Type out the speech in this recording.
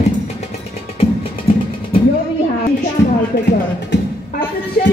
Here we have Isha Malpekar. Assistant.